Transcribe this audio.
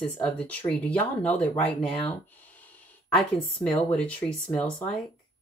Of the tree. Do y'all know that right now I can smell what a tree smells like?